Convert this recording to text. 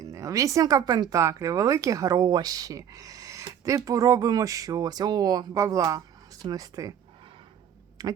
Вісімка пентаклів, великі гроші. Типу, робимо щось. О, бабла снести.